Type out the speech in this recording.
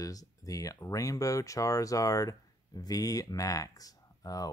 Is the Rainbow Charizard VMAX. Oh,